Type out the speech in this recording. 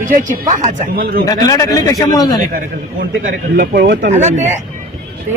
विजय चिप्पा हाच आहे. ढकलाढकली कशामुळे झाली? कोणते कार्यकर्ते? पळवत आता ते.